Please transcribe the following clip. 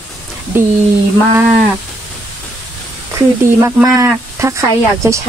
ดีมาก คือดีมากๆ ถ้าใครอยากจะใช้